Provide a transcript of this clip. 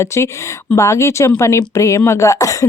వచ్చి బాగీ చెంపని ప్రేమగా.